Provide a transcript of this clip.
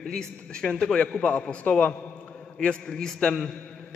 List świętego Jakuba Apostoła jest listem